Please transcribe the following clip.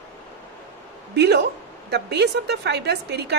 Below the base of the fibrous pericardium.